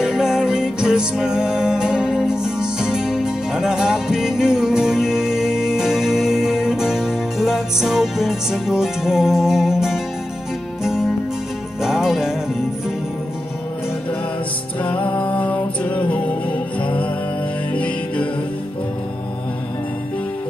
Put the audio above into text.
Merry Christmas and a Happy New Year. Let's hope it's a good one without any fear. Das traute hochheilige Paar.